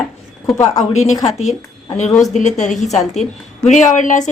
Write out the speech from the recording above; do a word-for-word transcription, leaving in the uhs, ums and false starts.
खूप आवडीने खातील आणि रोज दिले तरीही चालतील. व्हिडिओ आवडला असेल.